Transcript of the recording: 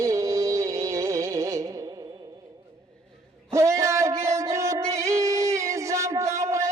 হয়ে আগে যদি জানতাম।